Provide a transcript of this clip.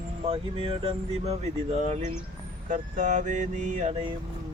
മഹിമയുടെ അന്തിമ വിധിനാളിൽ കർത്താവെ നീ അണയും.